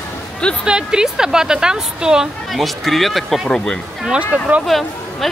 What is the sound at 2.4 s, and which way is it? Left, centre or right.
Speech, centre.